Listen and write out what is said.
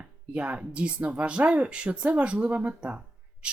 Я дійсно вважаю, що це важлива мета.